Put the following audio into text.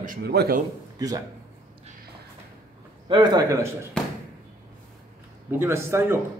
Bakalım. Güzel. Evet arkadaşlar. Bugün asistan yok.